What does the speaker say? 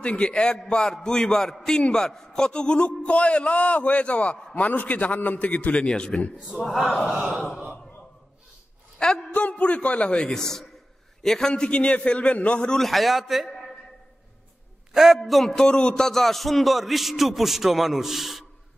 থেকে একবার, দুইবার, তিনবার কতগুলো কয়লা হয়ে যাওয়া মানুষকে জাহান্নাম থেকে তুলে নিয়ে আসবেন। একদম পুরো কয়লা হয়ে গেছে। এখান থেকে নিয়ে ফেলবেন নহরুল হায়াতে, একদম তরু তাজা সুন্দর হৃষ্টপুষ্ট মানুষ।